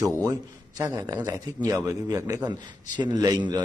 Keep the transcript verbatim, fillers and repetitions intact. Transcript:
Chủ ấy, chắc người ta cũng giải thích nhiều về cái việc đấy. Còn xiên lình rồi.